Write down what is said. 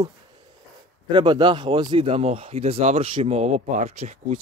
Treba da ozidamo i da završimo ovo parče kuće.